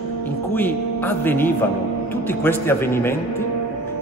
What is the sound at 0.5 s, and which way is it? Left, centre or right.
A man's voice, centre.